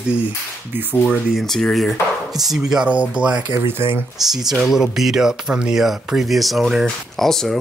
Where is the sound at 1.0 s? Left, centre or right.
Centre.